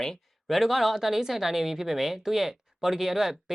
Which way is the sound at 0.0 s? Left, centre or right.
Centre.